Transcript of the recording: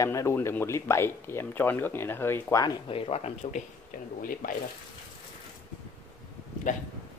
Em nó đun được 1,7 lít thì em cho nước này nó hơi quá này, hơi rót em chút đi cho nó đủ 1,7 lít thôi. Đây.